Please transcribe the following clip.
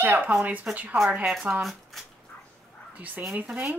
Out, ponies, put your hard hats on. Do you see anything?